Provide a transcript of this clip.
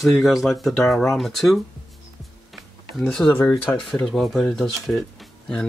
Hopefully you guys like the diorama too. And this is a very tight fit as well, but it does fit. And